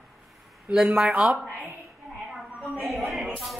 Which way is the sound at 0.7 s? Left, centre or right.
Centre.